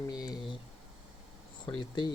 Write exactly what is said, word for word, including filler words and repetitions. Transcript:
มี Quality.